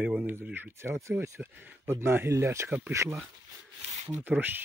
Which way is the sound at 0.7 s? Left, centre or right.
Right.